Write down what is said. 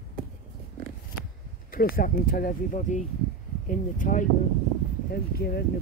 Plus I can tell everybody in the title how to get.